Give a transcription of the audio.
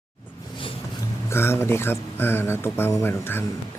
ครับสวัสดีครับนักตกปลามือใหม่ทุกท่าน